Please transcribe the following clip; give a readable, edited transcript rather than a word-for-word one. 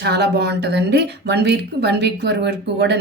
చాలా బాగుంటుందండి. One week వరకు కూడా.